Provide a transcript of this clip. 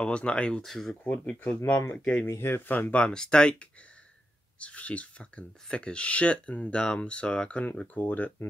I was not able to record because Mum gave me her phone by mistake. She's fucking thick as shit and dumb, so I couldn't record it.